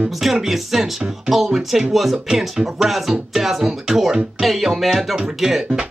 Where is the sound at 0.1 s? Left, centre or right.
Centre.